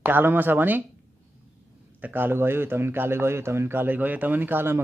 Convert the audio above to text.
कालोमा छ भने त कालो गयो, यता पनि कालो गयो, यता पनि कालो गयो, यता पनि कालोमा।